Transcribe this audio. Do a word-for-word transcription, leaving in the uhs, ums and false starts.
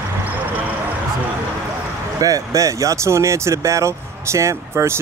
And that's it, nigga. Bet, bet. Y'all tune in to the battle. Champ versus.